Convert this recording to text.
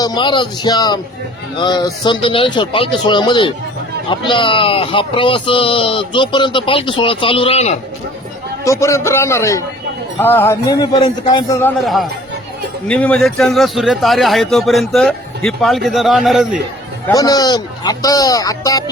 महाराज, ह्या संत ज्ञानेश्वर पालखी सोहळ्यामध्ये आपला हा प्रवास जोपर्यंत पालखी सोहळा चालू राहणार तोपर्यंत राहणार आहे. हा, नेहमीपर्यंत कायमचा राहणार आहे. हा नेहमी म्हणजे चंद्र, सूर्य, तारे आहे तोपर्यंत ही पालखी तर राहणारच आहे. पण आता आता.